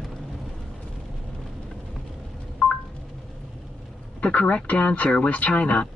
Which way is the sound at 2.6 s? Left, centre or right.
Centre.